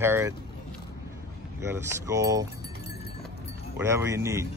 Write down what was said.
Parrot, you got a skull, whatever you need.